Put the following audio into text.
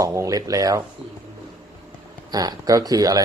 2 วงเล็บแล้ว ก็คืออะไร